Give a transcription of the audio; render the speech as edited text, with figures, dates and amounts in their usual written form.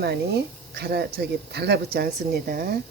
많이 달라붙지 않습니다.